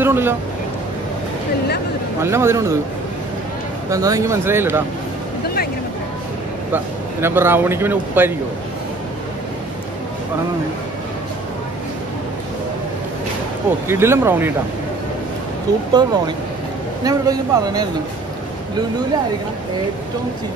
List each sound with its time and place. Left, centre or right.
0.0 s speech: centre
2.2 s speech: centre
3.9 s speech: centre
6.7 s speech: centre
13.8 s speech: centre
15.9 s speech: centre